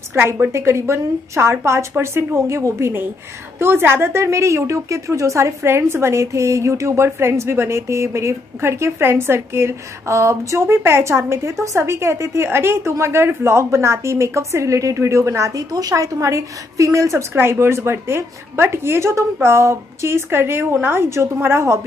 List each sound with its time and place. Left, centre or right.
0.3 s a woman's voice: right
17.3 s a woman's voice: right